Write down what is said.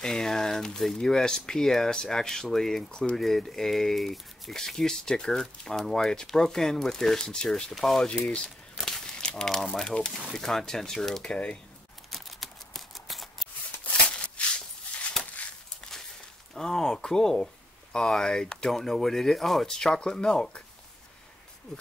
And the USPS actually included a excuse sticker on why it's broken with their sincerest apologies. I hope the contents are okay. Oh, cool. I don't know what it is. Oh, it's chocolate milk. Looks